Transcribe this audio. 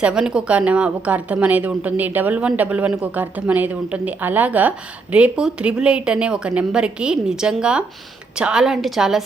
7కి ఒక అర్థం అనేది ఉంటుంది, 1111కి ఒక అర్థం అనేది ఉంటుంది. అలాగా రేపు 888 అనే ఒక నెంబర్కి నిజంగా చాలా అంటే చాలా.